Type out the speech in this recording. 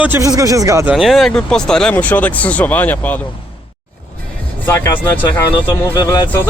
Wszystko się zgadza, nie? Jakby po staremu środek skrzyżowania padł. Zakaz na Czecha, no to mówię, wlecę od